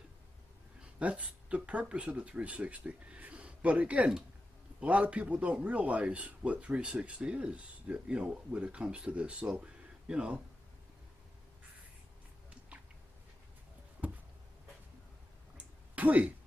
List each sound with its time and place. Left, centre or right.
0.9 s a man's voice: centre
12.4 s chewing: centre
15.5 s a sound: centre